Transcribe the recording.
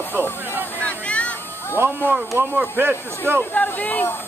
One more pitch. Let's go.